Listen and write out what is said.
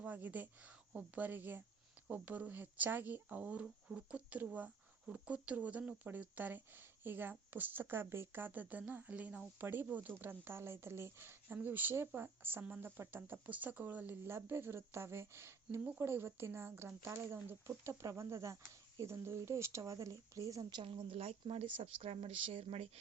ವಾಗಿದೆ. ಒಬ್ಬರಿಗೆ ಒಬ್ಬರು ಹೆಚ್ಚಾಗಿ ಅವರು ಹುಡುಕುತ್ತಿರುವುದನ್ನು ಪಡೆಯುತ್ತಾರೆ. ಈಗ ಪುಸ್ತಕ ಬೇಕಾದದ್ದನ್ನು ಅಲ್ಲಿ ನಾವು ಪಡಿಬೋದು ಗ್ರಂಥಾಲಯದಲ್ಲಿ. ನಮಗೆ ವಿಷಯ ಸಂಬಂಧಪಟ್ಟಂಥ ಪುಸ್ತಕಗಳು ಅಲ್ಲಿ ಲಭ್ಯವಿರುತ್ತವೆ. ನಿಮಗೂ ಕೂಡ ಇವತ್ತಿನ ಗ್ರಂಥಾಲಯದ ಒಂದು ಪುಟ್ಟ ಪ್ರಬಂಧದ ಇದೊಂದು ವಿಡಿಯೋ ಇಷ್ಟವಾದಲ್ಲಿ ಪ್ಲೀಸ್ ನಮ್ಮ ಚಾನಲ್ಗೊಂದು ಲೈಕ್ ಮಾಡಿ, ಸಬ್ಸ್ಕ್ರೈಬ್ ಮಾಡಿ, ಶೇರ್ ಮಾಡಿ.